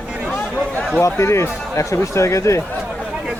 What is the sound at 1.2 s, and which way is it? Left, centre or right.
Speech, left.